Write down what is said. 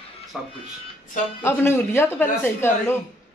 सब कुछ। सब। अपने हुलिया तो पहले सही कर लो।